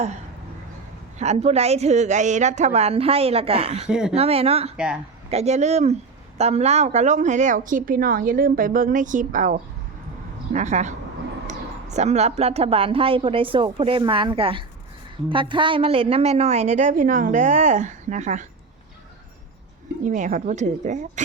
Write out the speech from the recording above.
อันผู้ใดถืกไอ้รัฐบาลไทยละกะ เนาะแม่เนาะ จ้ะ ก็อย่าลืมตำลาวก็ลงให้แล้วคลิปพี่น้อง อย่าลืมไปเบิ่งในคลิปเอานะคะ สำหรับรัฐบาลไทยผู้ใดโชคผู้ใดหมานกะทักทายมาเล่นนำแม่น้อยในเด้อพี่น้องเด้อนะคะ อีแม่ผัดบ่ถืกแล้ว